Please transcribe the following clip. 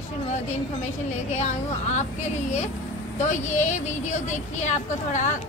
Information लेके आई हूँ आपके लिए। तो ये वीडियो देखिए, आपको थोड़ा।